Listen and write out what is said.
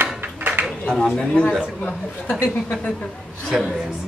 Hani annen nerede? Sen de yani.